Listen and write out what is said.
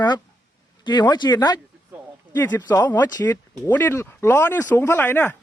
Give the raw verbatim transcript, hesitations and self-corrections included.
ครับ กี่หัวฉีดนะ ยี่สิบสองหัวฉีดโอ้โหนี่ล้อนี่สูงเท่าไหร่เนี่ย